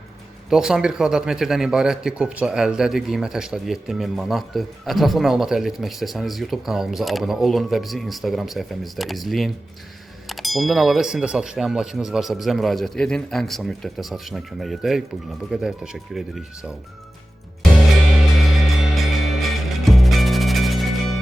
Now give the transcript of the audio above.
91 kvadrat metrdən ibarətdir, kupça əldədir, qiymət 87 min manatdır. Ətraflı məlumat əldə etmək istəsəniz YouTube kanalımıza abunə olun və bizi Instagram səhifəmizdə izləyin. Bundan əlavə sizin də satışda əmlakınız varsa bizə müraciət edin. Ən qısa müddətdə satışına kömək edək. Bu günə bu qədər. Təşəkkür edirik. Sağ olun.